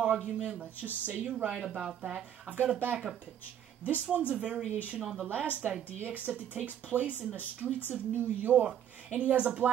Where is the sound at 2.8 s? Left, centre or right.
Right.